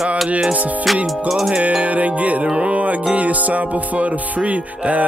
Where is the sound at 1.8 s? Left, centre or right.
Right.